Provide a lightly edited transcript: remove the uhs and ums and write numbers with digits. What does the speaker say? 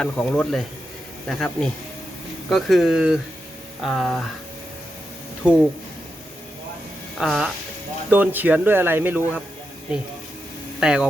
ของรถเลย นะครับนี่ ก็คือ ถูก โดนเฉือนด้วยอะไรไม่รู้ครับ นี่ แตกออก